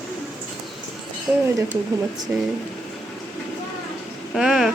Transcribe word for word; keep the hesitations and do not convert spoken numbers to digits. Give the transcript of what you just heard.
ওই দেখো ঘুমাচ্ছে। হ্যাঁ।